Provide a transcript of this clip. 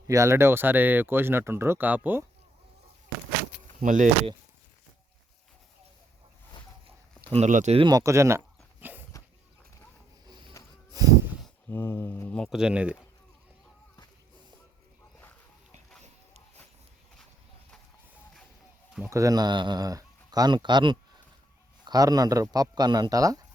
ఇవి ఆల్రెడీ ఒకసారి కోసినట్టుండ్రు కాపు. మళ్ళీ తొందరలో ఇది మొక్కజొన్న. మొక్కజొన్న ఇది. మొక్కజొన్న కార్న్ కార్న్ అంటారు, పాప్కార్న్ అంటారా?